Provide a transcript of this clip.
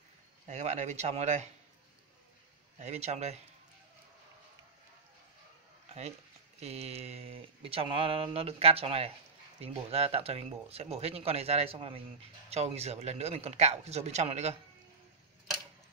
Đấy các bạn, đây bên trong nó đây. Đấy, bên trong đây. Đấy, thì bên trong nó đựng cát trong này. Mình bổ ra, tạm thời mình sẽ bổ hết những con này ra đây, xong rồi mình cho mình rửa một lần nữa, mình còn cạo cái ruột bên trong này nữa cơ.